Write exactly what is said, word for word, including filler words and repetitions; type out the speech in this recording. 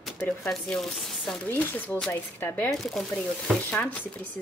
Pra eu fazer os sanduíches, vou usar esse que tá aberto e comprei outro fechado, se precisar.